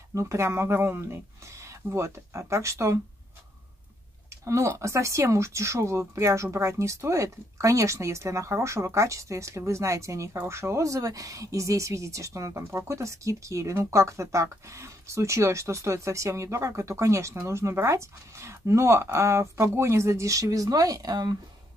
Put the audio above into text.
Ну, прям огромный. Вот, так что, ну, совсем уж дешевую пряжу брать не стоит. Конечно, если она хорошего качества, если вы знаете о ней хорошие отзывы, и здесь видите, что она там по какой-то скидке или, ну, как-то так случилось, что стоит совсем недорого, то, конечно, нужно брать. Но в погоне за дешевизной.